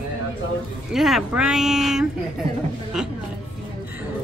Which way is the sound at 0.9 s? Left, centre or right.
Centre.